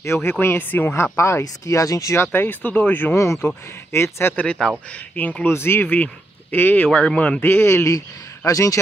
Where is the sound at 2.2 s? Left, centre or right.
Left.